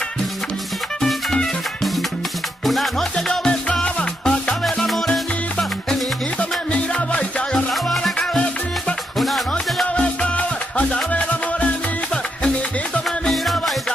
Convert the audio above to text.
Una noche yo besaba a Chabela Morenita, el miquito me miraba y se agarraba la cabecita. Una noche yo besaba a Chabela Morenita, el miquito me miraba y se